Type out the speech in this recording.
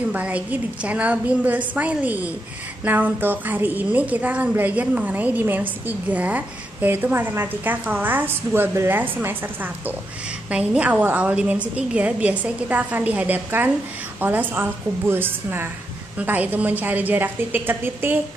Jumpa lagi di channel Bimbel Smiley. Nah, untuk hari ini kita akan belajar mengenai dimensi 3, yaitu matematika kelas 12 semester 1. Nah, ini awal-awal dimensi 3 biasanya kita akan dihadapkan oleh soal kubus. Nah, entah itu mencari jarak titik ke titik,